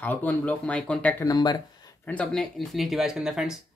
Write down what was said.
How to unblock my contact number. Friends अपने Infinix device के अंदर friends.